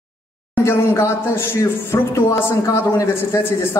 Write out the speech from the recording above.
Îndelungată și fructuoasă în cadrul Universității de Stat.